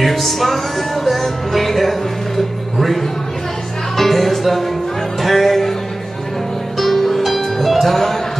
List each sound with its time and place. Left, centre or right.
0.0 s music: centre
6.8 s music: centre